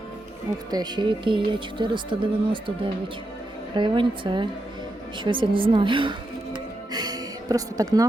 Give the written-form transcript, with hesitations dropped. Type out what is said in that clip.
Ух ти, ще які є 499 гривень. Це щось я не знаю. Просто так.